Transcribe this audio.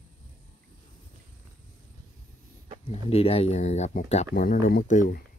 Đi đây gặp một cặp mà nó đâu mất tiêu.